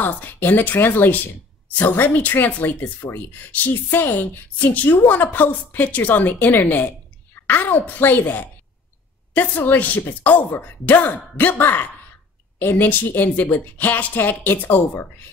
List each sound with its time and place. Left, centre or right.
0.0 s speech: left